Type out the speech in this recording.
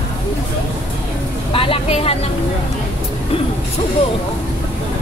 Palakihan ng subo.